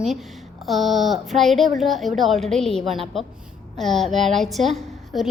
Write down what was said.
Friday ഇവിടെ already ലീവാണ്. അപ്പം വ്യാഴാഴ്ച ഒരു.